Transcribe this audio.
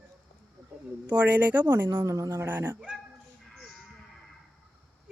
പുഴയിലേക്കാ പോണേന്ന് തോന്നുന്നു നമ്മുടെ ആന.